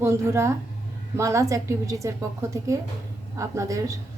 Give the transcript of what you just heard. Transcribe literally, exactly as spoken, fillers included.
বন্ধুরা, মালাস অ্যাক্টিভিটিসের পক্ষ থেকে আপনাদের।